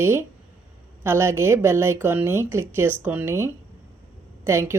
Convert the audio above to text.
అలాగే బెల్ ఐకాన్ని క్లిక్ చేసుకోండి. Thank you.